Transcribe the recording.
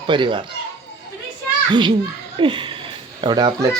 परिवार एवढा आपल्या.